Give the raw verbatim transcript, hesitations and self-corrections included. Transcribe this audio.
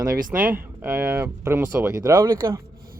Навісне, е, примусова гідравліка.